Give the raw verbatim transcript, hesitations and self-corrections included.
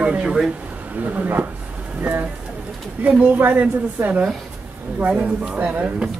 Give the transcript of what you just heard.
Yes. You can move right into the center. Right into the center.